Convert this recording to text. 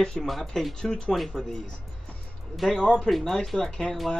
I paid $220 for these. They are pretty nice though, I can't lie.